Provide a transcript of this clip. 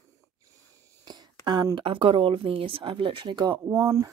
And I've got all of these. I've literally got 1,